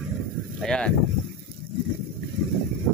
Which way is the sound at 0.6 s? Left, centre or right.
Centre.